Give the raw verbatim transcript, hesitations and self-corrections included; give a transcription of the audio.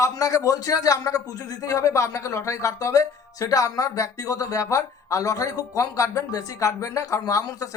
আপনাকে বলছি না যে আপনাকে পুজো দিতেই হবে বা আপনাকে লটারি কাটতে হবে, সেটা আপনার ব্যক্তিগত ব্যাপার। আর লটারি খুব কম কাটবেন, বেশি কাটবেন না, কারণ মা মনসা।